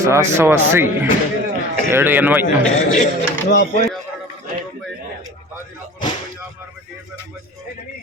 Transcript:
780, 780.